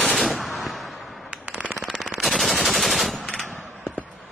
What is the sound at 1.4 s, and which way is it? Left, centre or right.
Machine gun, right.